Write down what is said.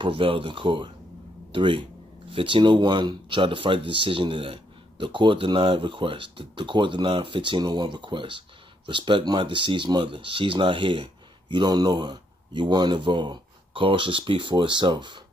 Prevailed in court. 3. 1501 tried to fight the decision today. The court denied request. The court denied 1501 request. Respect my deceased mother. She's not here. You don't know her. You weren't involved. Call should speak for itself.